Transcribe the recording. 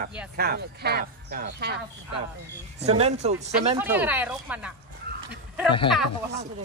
Yes. Calf, calf, calf, calf. Cemental, อันนี้เขาเรียก cemental. อะไรรกมันอะรกข้าวอะ